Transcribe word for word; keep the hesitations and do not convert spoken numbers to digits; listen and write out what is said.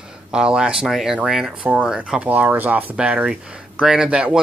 uh, last night and ran it for a couple hours off the battery. Granted, that was